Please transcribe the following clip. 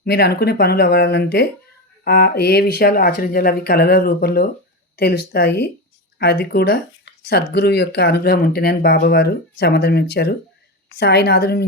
మీరు అనుకునే పనులు అవ్వాలంటే ఏ విషయాలు ఆచరించాలో అవి కలల రూపంలో తెలుస్తాయి. అది కూడా సద్గురువు యొక్క అనుగ్రహం ఉంటేనే అని బాబావారు సమాధానం ఇచ్చారు. సాయినాథుని.